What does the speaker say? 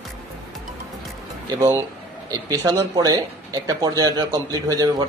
এবং এই পেশানোর পরে একটা পর্যায়ে কমপ্লিট হয়ে যাবে।